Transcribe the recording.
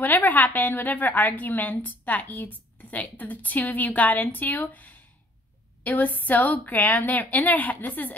Whatever happened, whatever argument that the two of you got into, it was so grand. They're in their head. This is